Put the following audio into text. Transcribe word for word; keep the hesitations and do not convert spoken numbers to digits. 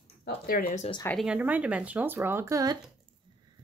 Oh, there it is. It was hiding under my dimensionals. We're all good.